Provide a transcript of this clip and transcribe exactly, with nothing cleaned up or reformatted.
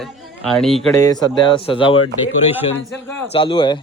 आणि इकडे सध्या सजावट, डेकोरेशन चालू आहे.